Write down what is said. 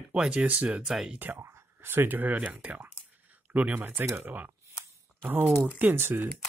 外接式的再一条，所以你就会有两条。如果你要买这个的话，然后电池。